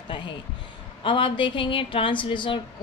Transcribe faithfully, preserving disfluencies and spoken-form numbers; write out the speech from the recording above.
है। अब आप देखेंगे ट्रांस।